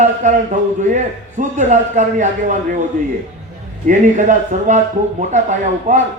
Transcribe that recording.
રાજકારણ થવું જોઈએ, શુદ્ધ રાજકારણી આગેવાન રહેવો જોઈએ. એની કદાચ શરૂઆત ખૂબ મોટા પાયા ઉપર.